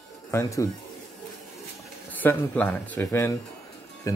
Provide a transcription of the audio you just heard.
Run to certain planets within the